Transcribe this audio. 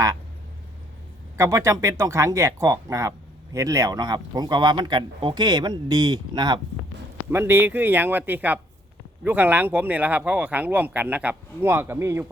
ก็บ่จำเป็นต้องขังแยกคอกนะครับ เห็นแล้วนะครับ ผมก็ว่ามันก็โอเคมันดีนะครับ มันดีคืออย่างว่าติครับ อยู่ข้างหลังผมนี่แหละครับ เขาก็ขังร่วมกันนะครับงัวก็มีอยู่